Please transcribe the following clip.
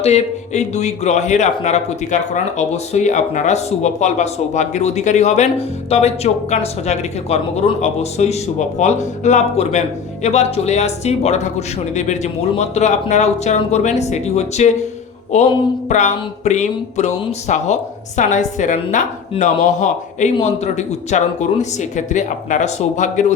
অতএব এই দুই গ্রহের আপনারা প্রতিকার করান, অবশ্যই আপনারা শুভ ফল বা সৌভাগ্যের অধিকারী হবেন। তবে চোখ কান সজাগ রেখে কর্ম করুন, অবশ্যই শুভ ফল লাভ করবেন। এবার চলে আসছি বড় ঠাকুর শনিদেবের যে মূল মন্ত্র আপনারা উচ্চারণ করবেন সেটি হচ্ছে ওং প্রাম প্রেম প্রম সাহ সানাই সেরান্না নমঃ। এই মন্ত্রটি উচ্চারণ করুন, সেক্ষেত্রে আপনারা সৌভাগ্যের।